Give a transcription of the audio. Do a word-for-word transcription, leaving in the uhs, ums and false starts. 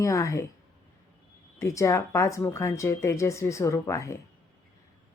आहे. तिच्या पाच मुखांचे तेजस्वी स्वरूप आहे.